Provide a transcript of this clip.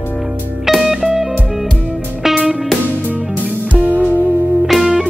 (no speech)